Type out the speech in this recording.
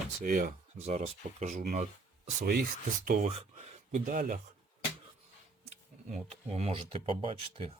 Це я зараз покажу на своїх тестових педалях. От, ви можете побачити.